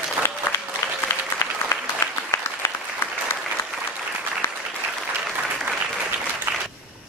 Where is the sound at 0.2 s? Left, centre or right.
Left.